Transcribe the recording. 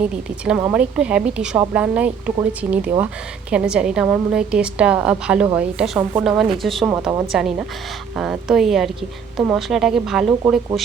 দিয়ে দিচ্ছিলাম। আমার একটু হ্যাবিটই সব রান্নায় একটু করে চিনি দেওয়া, কেন জানি না, আমার মনে হয় টেস্টটা ভালো হয়। এটা সম্পূর্ণ আমার নিজস্ব মতামত, জানি না। তো এই আর কি। তো মশলাটাকে ভালো করে কষিয়ে।